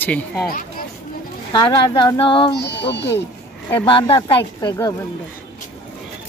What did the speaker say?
হ্যাঁ, সারা জনম সুখী এ বাঁধা থাকবে গোবিন্দ।